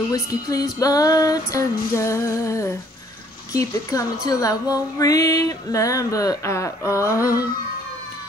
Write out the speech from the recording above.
Whiskey, please, bartender. Keep it coming till I won't remember at all.